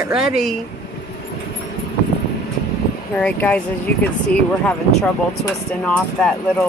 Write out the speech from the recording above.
Ready. All right, guys, as you can see, we're having trouble twisting off that little